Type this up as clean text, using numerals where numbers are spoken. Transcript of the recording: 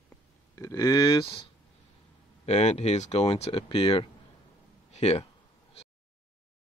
It is, and he's going to appear here.